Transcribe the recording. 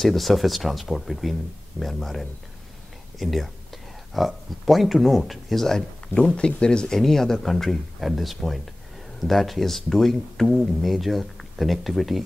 Say the surface transport between Myanmar and India. Point to note is I don't think there is any other country at this point that is doing two major connectivity.